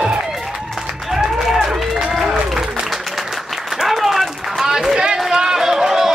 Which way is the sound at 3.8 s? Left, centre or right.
Centre.